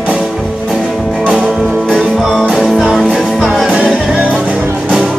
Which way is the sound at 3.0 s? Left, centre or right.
Centre.